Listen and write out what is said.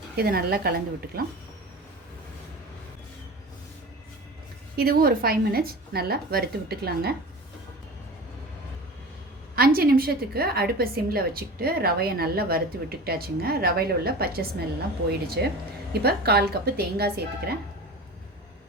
இதை நல்லா கலந்து விட்டுக்கலாம். இதுவும் ஒரு 5 மினிட்ஸ் நல்லா வறுத்து விட்டுக்கலாங்க. 5 நிமிஷத்துக்கு அடுப்பை சிம்மில் வச்சுக்கிட்டு ரவையை நல்லா வறுத்து விட்டுக்கிட்டாச்சுங்க. ரவையில் உள்ள பச்சை ஸ்மெல்லாம் போயிடுச்சு. இப்போ 1/4 கப்பு தேங்காய் சேர்த்துக்கிறேன்.